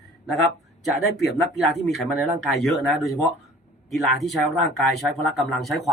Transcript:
นะครับจะได้เปรียบนักกีฬาที่มีไขมันในร่างกายเยอะนะโดยเฉพาะกีฬาที่ใช้ร่างกายใช้พละกำลังใช้ความ